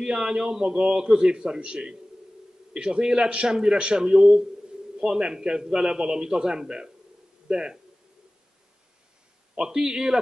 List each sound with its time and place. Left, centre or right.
0.0 s a man's voice: right
9.6 s a man's voice: centre